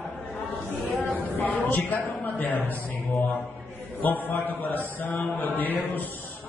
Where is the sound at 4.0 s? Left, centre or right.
Left.